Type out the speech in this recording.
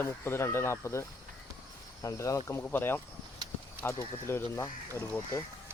30, 2.40, 2.5 എന്നൊക്കെ നമുക്ക് പറയാം. ആ തൂക്കത്തിൽ വരുന്ന ഒരു പോത്ത്.